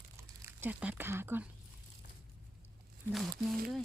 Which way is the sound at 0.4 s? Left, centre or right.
Centre.